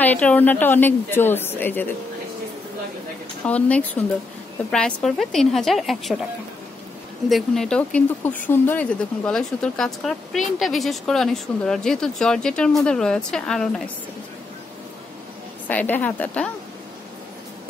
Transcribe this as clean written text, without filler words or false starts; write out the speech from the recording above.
আর এটার ওড়নাটা অনেক জোস, এই যে দেখুন অনেক সুন্দর। তো প্রাইস পড়বে 3100 টাকা। দেখুন এটাও কিন্তু খুব সুন্দর, এই যে দেখুন গলায় সুতোর কাজ করা, প্রিন্টটা বিশেষ করে অনেক সুন্দর। আর যেহেতু জর্জেটের মধ্যে রয়েছে আরো নাইস। সাইডে হাতাটা।